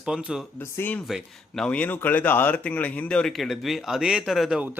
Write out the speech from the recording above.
Response the same way. ನಾವು ಏನು ಕಳೆದ 6 ತಿಂಗಳ ಹಿಂದೆ ಅವ್ರಿಗೆ ಕೇಳಿದ್ವಿ, ಅದೇ ಥರದ ಉತ್ತರ.